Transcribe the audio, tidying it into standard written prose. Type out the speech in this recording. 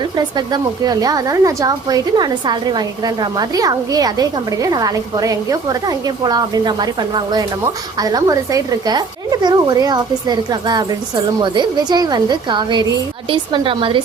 Self respect தான் முக்கியம் இல்லையா, அதனால நான் ஜாப் போயிட்டு நான் சேலரி வாங்கிக்கிறேன்ற மாதிரி அங்கேயே அதே கம்பெனிலே நான் வேலைக்கு போறேன், எங்கேயோ போறது அங்கேயே போகலாம் அப்படின்ற மாதிரி பண்ணுவாங்களோ என்னமோ. அதெல்லாம் ஒரு சைடு இருக்க, ரெண்டு பேரும் ஒரே ஆஃபீஸ்ல இருக்கிறாங்க அப்படின்னு சொல்லும் போது விஜய் வந்து காவேரி டீஸ் பண்ற மாதிரி.